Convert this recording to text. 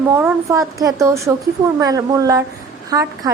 মরণ ফাঁদ খ্যাত সখীপুর মোল্লার হাট।